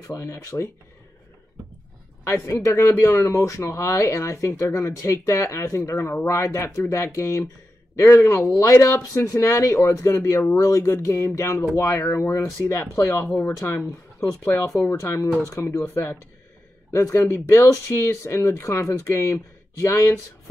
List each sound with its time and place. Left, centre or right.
0.1 s speech: left
2.2 s speech: left